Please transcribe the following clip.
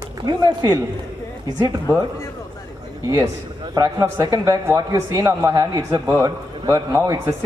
You may feel, is it a bird? Yes. Fraction of second back, what you seen on my hand, it's a bird, but now it's a